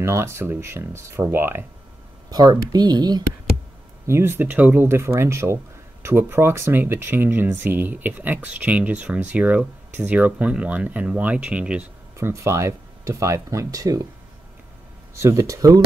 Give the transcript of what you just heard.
Not solutions for y. Part B, use the total differential to approximate the change in z if x changes from 0 to 0.1 and y changes from 5 to 5.2. So the total